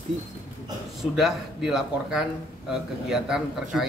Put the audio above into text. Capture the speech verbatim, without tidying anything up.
Sudah dilaporkan eh, kegiatan terkait.